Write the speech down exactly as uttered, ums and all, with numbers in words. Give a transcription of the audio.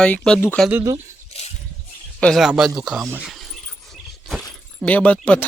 એક બાદ દુખાતું હતું, પછી આ બાદ દુખાવા માંડ્યું, બે બાદ પથ્થર.